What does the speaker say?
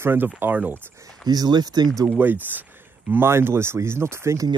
Friend of Arnold. He's lifting the weights mindlessly. He's not thinking.